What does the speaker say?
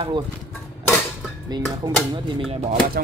Luôn. Mình không dùng nữa thì mình lại bỏ vào trong.